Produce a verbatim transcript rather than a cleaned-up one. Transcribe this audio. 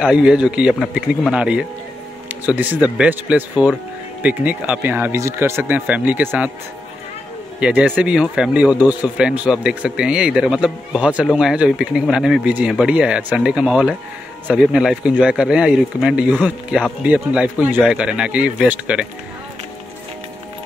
आई हुई है जो कि अपना पिकनिक मना रही है। So this is the best place for picnic. आप यहाँ विजिट कर सकते हैं फैमिली के साथ या जैसे भी हो, फैमिली हो, दोस्त हो, फ्रेंड्स हो, आप देख सकते हैं। ये इधर मतलब बहुत से लोग आए हैं जो अभी पिकनिक मनाने में बिजी हैं। बढ़िया है, आज संडे का माहौल है, सभी अपने लाइफ को एंजॉय कर रहे हैं। I recommend you कि आप भी अपनी लाइफ को एंजॉय करें, ना कि वेस्ट करें।